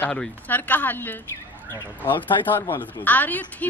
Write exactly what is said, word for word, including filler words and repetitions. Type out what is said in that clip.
ወይ? ሰርቀሃል። አዎ፣ ታይተሃል ማለት ነው። Are you?